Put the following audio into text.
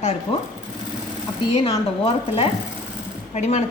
இருக்கும். அப்படியே நான் அந்த ஓரத்தில் படிமான.